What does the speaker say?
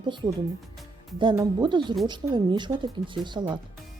Посудину, де нам буде зручно вимішувати в кінці салат.